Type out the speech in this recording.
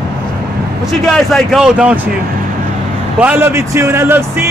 But you guys like gold, don't you? Well, I love you too, and I love seeing.